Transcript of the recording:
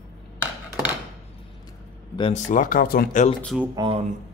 Then slack out on L2 on.